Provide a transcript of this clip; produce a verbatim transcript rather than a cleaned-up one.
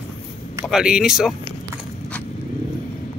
Pakalinis oh.